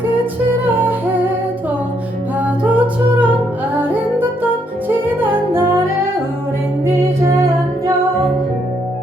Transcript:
끝이라 해도 파도처럼 아름답던 지난 날에 우린 이제 안녕.